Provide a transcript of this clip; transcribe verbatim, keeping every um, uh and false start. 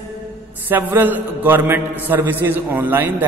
Several government services online.